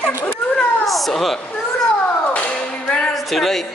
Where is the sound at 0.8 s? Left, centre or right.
Centre.